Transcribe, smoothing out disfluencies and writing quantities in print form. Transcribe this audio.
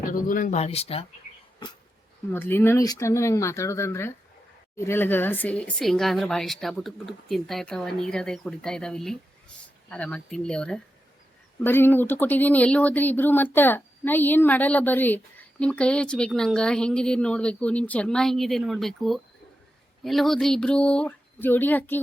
ಮಾತಾಡೋದು ನಂಗೆ ಭಾಳ ಇಷ್ಟ. ಮೊದಲಿಂದನೂ ಇಷ್ಟನೇ ನಂಗೆ ಮಾತಾಡೋದಂದ್ರೆ. ಹಿರಿಯಲ್ಗ ಶೇಂಗಾ ಅಂದ್ರೆ ಭಾಳ ಇಷ್ಟ. ಬುಟುಕ್ ಬುಟುಕ್ ತಿಂತಾ ಇರ್ತಾವ, ನೀರದೇ ಕುಡಿತಾ ಇದಾವೆ ಇಲ್ಲಿ. ಆರಾಮಾಗಿ ತಿನ್ನಲಿ ಅವ್ರು. ಬರ್ರಿ, ನಿಮ್ಗೆ ಊಟ ಕೊಟ್ಟಿದ್ದೀನಿ. ಎಲ್ಲಿ ಹೋದ್ರಿ ಇಬ್ಬರು? ಮತ್ತು ನಾ ಏನು ಮಾಡಲ್ಲ, ಬರ್ರಿ. ನಿಮ್ಮ ಕೈ ಹಚ್ಬೇಕು ನಂಗೆ. ಹೆಂಗಿದೀರಿ ನೋಡಬೇಕು, ನಿಮ್ಮ ಚರ್ಮ ಹೆಂಗಿದೆ ನೋಡಬೇಕು. ಎಲ್ಲಿ ಹೋದ್ರಿ ಇಬ್ಬರು ಜೋಡಿ ಹಕ್ಕಿ?